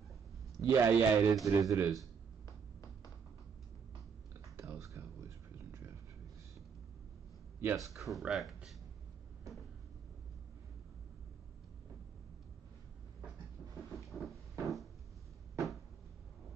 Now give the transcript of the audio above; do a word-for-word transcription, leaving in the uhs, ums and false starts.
Yeah, yeah, it is, it is, it is. Dallas Cowboys Prizm draft picks. Yes, correct.